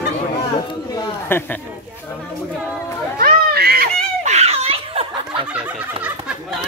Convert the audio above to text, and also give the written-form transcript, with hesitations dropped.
Oke, oke, oke.